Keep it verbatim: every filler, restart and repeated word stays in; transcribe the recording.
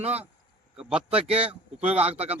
ಭತ್ತಕ್ಕೆ ಉಪಯೋಗ ಆಗ್ತಕ್ಕಂಥ.